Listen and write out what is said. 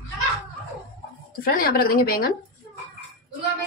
तो फ्रेंड यहाँ पे रख देंगे बैंगन।